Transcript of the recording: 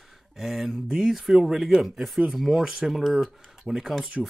And these feel really good. It feels more similar when it comes to